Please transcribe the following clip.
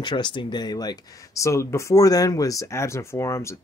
Interesting day. Like, so before then was abs and forearms.